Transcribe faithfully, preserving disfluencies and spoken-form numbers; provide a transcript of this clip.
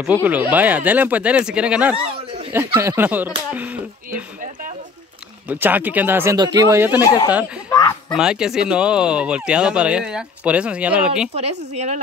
Crepúsculo. Vaya, denle pues, denle si quieren ganar. Chucky, ¿qué andas haciendo aquí, güey? Ya tenés que estar. Mike, si no, volteado para allá. Por eso, enseñarlo aquí. Por eso, enseñarlo.